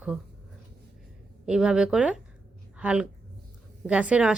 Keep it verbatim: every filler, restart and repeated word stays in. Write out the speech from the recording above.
এইভাবে করে হাল গ্যাসের আঁচ।